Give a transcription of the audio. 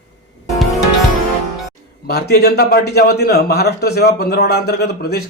भारतीय जनता पार्टीच्या वतीनं महाराष्ट्र सेवा पंधरवडा अंतर्गत प्रदेश.